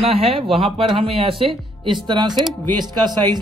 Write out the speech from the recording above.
है वहां पर हमें ऐसे इस तरह से वेस्ट का साइज।